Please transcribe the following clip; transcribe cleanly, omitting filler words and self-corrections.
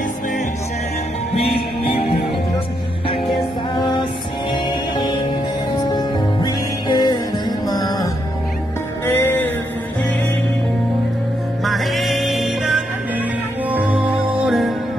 My hand underwater.